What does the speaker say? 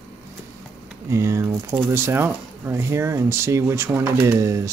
And we'll pull this out right here and see which one it is.